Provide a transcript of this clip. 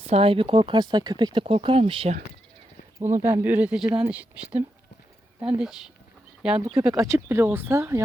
Sahibi korkarsa köpek de korkarmış ya. Bunu ben bir üreticiden işitmiştim. Ben de hiç, yani bu köpek açık bile olsa.